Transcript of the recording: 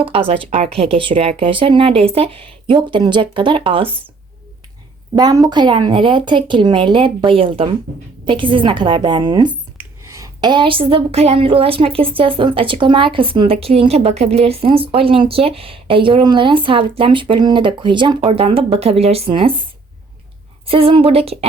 Çok az arkaya geçiriyor arkadaşlar. Neredeyse yok denecek kadar az. Ben bu kalemlere tek kelimeyle bayıldım. Peki siz ne kadar beğendiniz? Eğer siz de bu kalemlere ulaşmak istiyorsanız açıklama kısmındaki linke bakabilirsiniz. O linki yorumların sabitlenmiş bölümüne de koyacağım. Oradan da bakabilirsiniz. Sizin buradaki